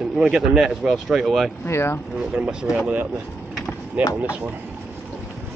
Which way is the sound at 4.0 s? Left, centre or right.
Centre.